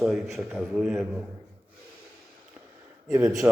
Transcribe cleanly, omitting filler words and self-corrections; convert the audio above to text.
I przekazuję, bo nie wiem, czy